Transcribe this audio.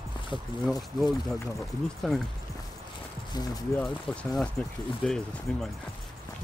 Kako bi još da odustanem, ja ipak sam naći neke ideje za snimanje.